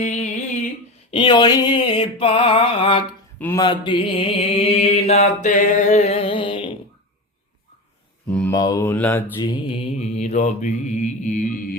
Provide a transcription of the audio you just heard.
ওই পাক মদিনাতে। মাওলাজি রবি।